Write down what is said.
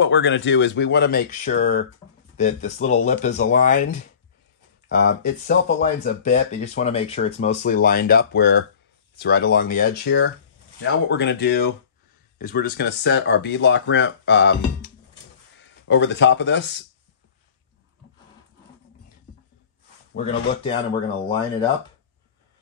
What we're going to do is we want to make sure that this little lip is aligned. It self-aligns a bit, but you just want to make sure it's mostly lined up where it's right along the edge here. Now what we're going to do is we're just going to set our beadlock ramp over the top of this. We're going to look down and we're going to line it up.